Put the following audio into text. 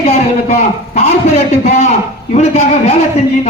கார்பரேட்டுக்கும் இவனுக்காக வேலை செஞ்சு.